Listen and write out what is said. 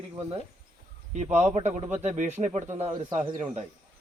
വന്ന് ഈ പാവപ്പെട്ട കുടുംബത്തെ ഭീഷണിപ്പെടുത്തുന്ന ഒരു സാഹചര്യമുണ്ടായി.